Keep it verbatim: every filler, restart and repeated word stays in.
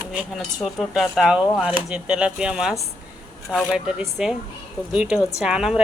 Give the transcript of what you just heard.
এখানে ছোটটা তাও, আর এই যে তেলাপিয়া মাছ তাও কাইটা দিছে। তো দুইটা হচ্ছে আনাম।